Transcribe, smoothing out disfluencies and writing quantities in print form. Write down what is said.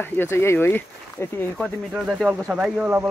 यो चाहिँ यही हो है। यति कति मिटर जति अर्को छ भाइ यो लगभग।